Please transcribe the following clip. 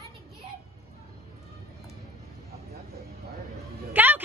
Go,